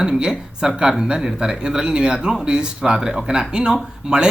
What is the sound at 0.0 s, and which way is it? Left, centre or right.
Speech, centre.